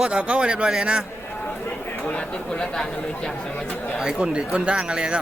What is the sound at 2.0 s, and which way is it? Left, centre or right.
Speech, left.